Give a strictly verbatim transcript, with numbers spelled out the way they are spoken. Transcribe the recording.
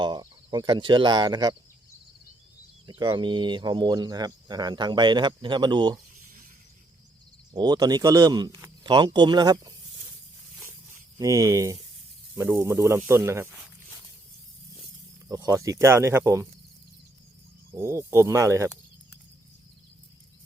ป้องกันเชื้อรานะครับ แล้วก็มีฮอร์โมนนะครับ อาหารทางใบนะครับนะครับ มาดู โอ้ตอนนี้ก็เริ่มท้องกลมแล้วครับ นี่มาดูมาดูลำต้นนะครับ ขอสี่เก้านี่ครับผม โอ้กลมมากเลยครับ